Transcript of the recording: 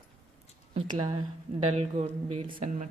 ఇట్లా dull gold beads అనమాట.